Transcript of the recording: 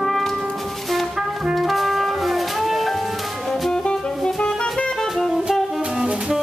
(no speech)